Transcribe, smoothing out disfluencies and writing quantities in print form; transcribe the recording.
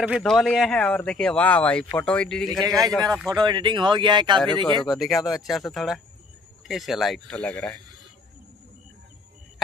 भी धो लिए हैं और देखिए वाह भाई फोटो एडिटिंग करके देखिए गाइस मेरा फोटो एडिटिंग हो गया है काफी। देखिए रुको रुको दिखा दो अच्छा से थोड़ा, कैसे लाइट तो लग रहा है।